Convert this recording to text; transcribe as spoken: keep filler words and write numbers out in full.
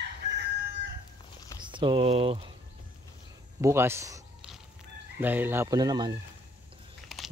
So bukas, dahil hapon na naman.